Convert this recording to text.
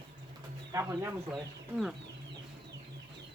กลับมาย่ามันสวย อืม